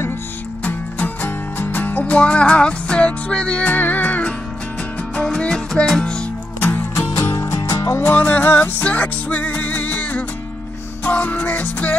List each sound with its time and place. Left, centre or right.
0.7 s music: left
5.4 s music: centre
7.6 s music: left
8.1 s music: left